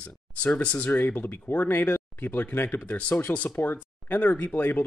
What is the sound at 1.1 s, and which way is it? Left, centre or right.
Speech, left.